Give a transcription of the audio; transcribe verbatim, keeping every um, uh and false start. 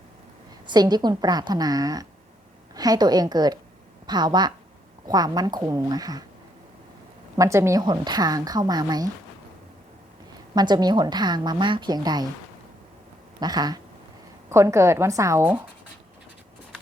สิ่งที่คุณปรารถนา ให้ตัวเองเกิดภาวะความมั่นคงนะคะ มันจะมีหนทางเข้ามาไหม มันจะมีหนทางมามากเพียงใด นะคะ คนเกิดวันเสาร์